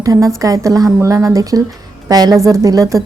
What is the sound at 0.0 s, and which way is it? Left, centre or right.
Speech, centre.